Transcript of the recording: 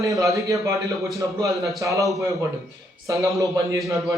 నేను రాజకీయ పార్టీలోకి వచ్చినప్పుడు అది నాకు చాలా ఉపయోగపడ్డది. సంఘంలో పనిచేసినటువంటి.